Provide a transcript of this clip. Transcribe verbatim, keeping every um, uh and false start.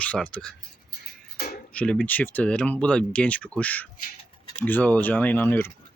Artık. Şöyle bir çift edelim. Bu da genç bir kuş. Güzel olacağına inanıyorum.